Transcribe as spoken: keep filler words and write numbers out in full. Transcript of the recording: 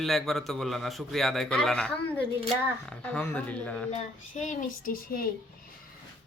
একবারও তো বললা না, শুকরিয়া আদায় করলা না। আলহামদুলিল্লাহ। আলহামদুলিল্লাহ। সেই মিষ্টি সেই।